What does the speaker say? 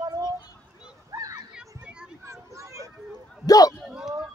Go!